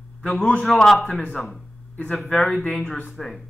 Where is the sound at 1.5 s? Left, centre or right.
Left.